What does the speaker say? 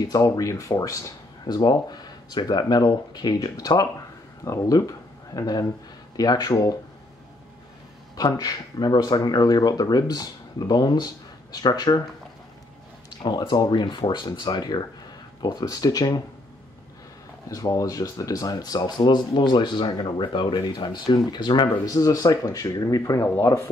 It's all reinforced as well. So we have that metal cage at the top, a little loop, and then the actual punch. Remember I was talking earlier about the ribs, the bones, the structure? Well, it's all reinforced inside here, both with stitching as well as just the design itself. So those laces aren't going to rip out anytime soon, because remember, this is a cycling shoe. You're going to be putting a lot of